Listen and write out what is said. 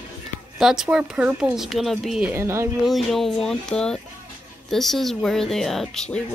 That's where purple's gonna be, and I really don't want that. This is where they actually